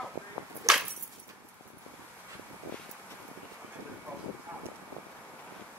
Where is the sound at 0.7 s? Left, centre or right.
Right.